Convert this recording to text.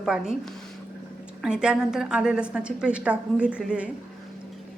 पाणी आणि त्यानंतर आले लसणाची पेस्ट टाकून घेतलेली आहे.